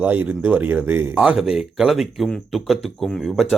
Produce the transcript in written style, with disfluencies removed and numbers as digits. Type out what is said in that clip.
இருந்து வருகிறது. ஆகவே கலவிக்கும் துக்கத்துக்கும் விபச்சார.